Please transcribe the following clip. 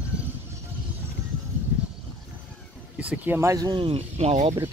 Isso aqui é mais uma obra.